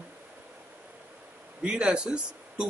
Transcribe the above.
B dash is 2.